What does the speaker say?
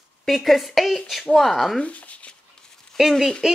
Because each one in the